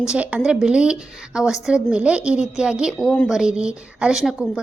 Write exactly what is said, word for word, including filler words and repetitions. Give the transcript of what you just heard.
ಅಂದರೆ ಬಿಳಿ ವಸ್ತ್ರದ ಮೇಲೆ ಈ ರೀತಿಯಾಗಿ ಓಂ ಬರೀರಿ, ಅರಿಶಿನ ಕುಂಕುಮ.